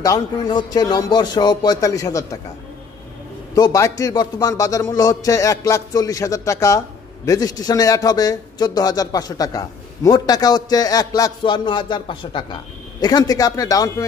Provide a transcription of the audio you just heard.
Down payment হচ্ছে নম্বর সহ 45,000 টাকা। তো বাইকটির বর্তমান বাজার মূল্য হচ্ছে 1,40,000 টাকা। রেজিস্ট্রেশনে অ্যাড হবে 14,500 টাকা। মোট টাকা হচ্ছে 1,54,500 টাকা। এখান থেকে আপনি ডাউন পেমেন্ট।